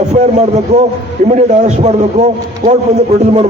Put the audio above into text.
FIR ಮಾಡಬೇಕು, immediate arrest ಮಾಡಬೇಕು, court ಮುಂದೆ ಪ್ರೊಡ್ಯೂಸ್ ಮಾಡಬೇಕು.